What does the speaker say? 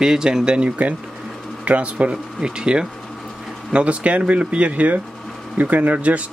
Page, and then you can transfer it here. Now the scan will appear here. You can adjust.